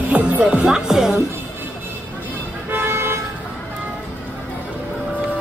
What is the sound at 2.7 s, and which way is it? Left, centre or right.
Vehicle, right.